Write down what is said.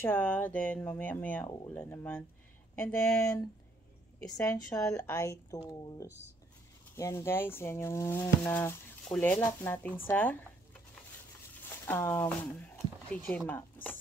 Siya. Then, mamaya-maya uulan naman. And then, essential eye tools. Yan guys, yan yung na kulelat natin sa TJ Maxx.